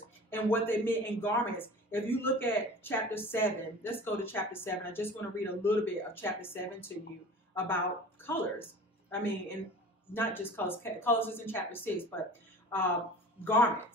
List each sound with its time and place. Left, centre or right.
0.3 s speech: centre